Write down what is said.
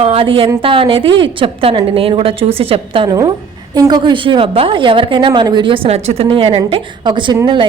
అది ఎంత అనేది చెప్తానండి, నేను కూడా చూసి చెప్తాను. ఇంకొక విషయం అబ్బా, ఎవరికైనా మన వీడియోస్ నచ్చుతున్నాయి అని అంటే ఒక చిన్న లైక్.